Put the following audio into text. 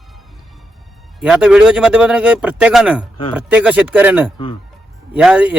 या आता व्हिडिओच्या माध्यमातून की प्रत्येकानं, प्रत्येक शेतकऱ्यानं या.